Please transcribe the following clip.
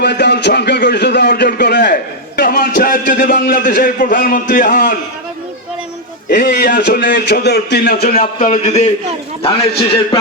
দল সংখ্যাগরিষ্ঠতা অর্জন করে। রহমান সাহেব যদি বাংলাদেশের প্রধানমন্ত্রী হন, এই আসনে সদর 3 আসনে আপনারা যদি ধানের শীষের।